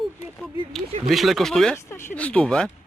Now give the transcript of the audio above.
Wiesz, ile kosztuje? Stówę.